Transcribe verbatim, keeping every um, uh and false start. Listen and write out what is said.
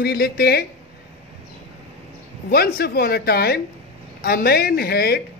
लिखते हैं। Once upon a time a man had।